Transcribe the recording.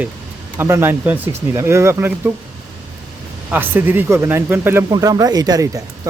আমরা 9.6 নিলাম। এভাবে আপনারা কিন্তু আস্তে ধীরেই করবেন। 9 পয়েন্ট পাইলাম কোনটা আমরা, এইটার এইটা। তো।